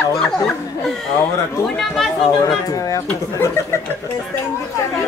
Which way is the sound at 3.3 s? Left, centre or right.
Left.